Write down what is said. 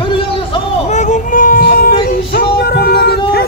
향해서 320억 보리가 되는.